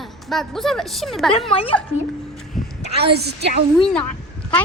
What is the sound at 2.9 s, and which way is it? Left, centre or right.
Speech, right.